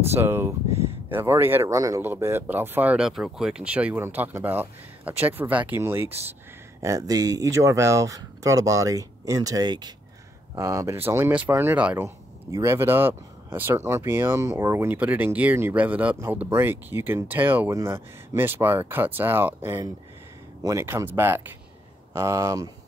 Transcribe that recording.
So I've already had it running a little bit, but I'll fire it up real quick and show you what I'm talking about. I've checked for vacuum leaks at the EGR valve, throttle body, intake, but it's only misfiring at idle. You rev it up a certain RPM, or when you put it in gear and you rev it up and hold the brake, you can tell when the misfire cuts out and when it comes back.